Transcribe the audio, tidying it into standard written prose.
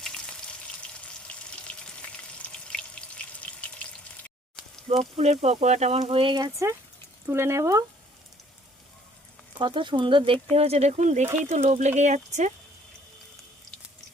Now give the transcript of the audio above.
বকফুলের পকোড়াটা আমার হয়ে গেছে, তুলে নেব। কত সুন্দর দেখতে হয়েছে দেখুন, দেখেই তো লোভ লেগে যাচ্ছে।